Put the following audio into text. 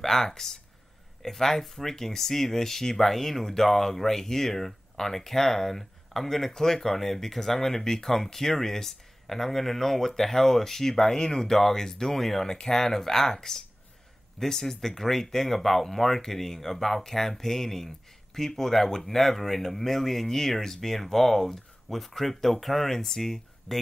Axe. If I freaking see this Shiba Inu dog right here on a can, I'm gonna click on it because I'm gonna become curious and I'm gonna know what the hell a Shiba Inu dog is doing on a can of Axe. This is the great thing about marketing, about campaigning. People that would never in a million years be involved with cryptocurrency, they